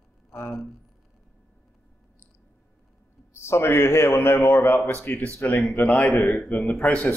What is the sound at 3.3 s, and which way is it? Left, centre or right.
A man's voice, left.